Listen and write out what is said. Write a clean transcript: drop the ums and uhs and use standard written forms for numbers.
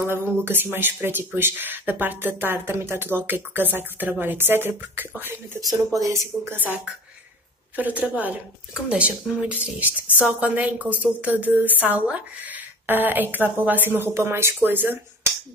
Levo um look assim mais preto e depois da parte da tarde também está tudo ok com o casaco de trabalho, etc. Porque obviamente a pessoa não pode ir assim com um casaco para o trabalho, o que me deixa muito triste. Só quando é em consulta de sala é que dá para levar assim uma roupa mais coisa.